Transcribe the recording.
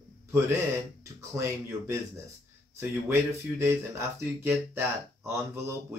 put in to claim your business. So you wait a few days, and after you get that envelope with